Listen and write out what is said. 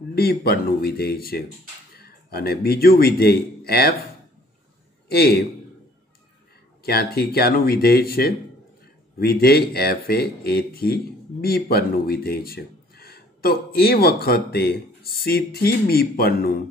D પરનું વિધેય છે અને બીજું વિધેય એફ એ ક્યાંથી ક્યાંનું વિધેય છે? વિધેય એફ એ એથી બી પરનું વિધેય છે. તો એ વખતે સીથી બી પરનું.